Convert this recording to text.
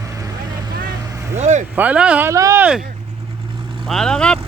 เลย ถอยเลยถอยเลย มาแล้วครับ